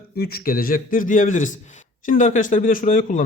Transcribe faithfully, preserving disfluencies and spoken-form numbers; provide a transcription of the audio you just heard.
üç gelecektir diyebiliriz. Şimdi arkadaşlar bir de şurayı kullanalım.